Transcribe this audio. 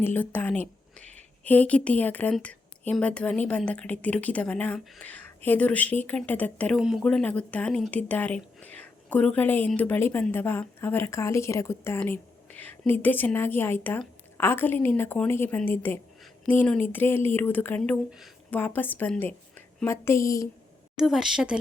ನಿಲ್ಲುತ್ತಾನೆ. ಹೇಗಿದ್ದೀಯಾ ಗ್ರಂಥ್ ಎಂಬ ಧ್ವನಿ ಬಂದ ಕಡೆ ತಿರುಗಿದವನ ಎದುರು ಶ್ರೀಕಂಠದತ್ತರು ಮುಗುಳು ನಗುತ್ತಾ ನಿಂತಿದ್ದಾರೆ. ಗುರುಗಳೇ ಎಂದು ಬಳಿ ಬಂದವ ಅವರ ಕಾಲಿಗೆರಗುತ್ತಾನೆ. ನಿದ್ದೆ ಚೆನ್ನಾಗಿ ಆಯ್ತಾ? ಆಗಲೇ ನಿನ್ನ ಕೋಣೆಗೆ ಬಂದಿದ್ದೆ. ನೀನು ನಿದ್ರೆಯಲ್ಲಿ ಇರುವುದು ಕಂಡು ವಾಪಸ್ ಬಂದೆ. ಮತ್ತೆ ಈ ಒಂದು ವರ್ಷದಲ್ಲಿ.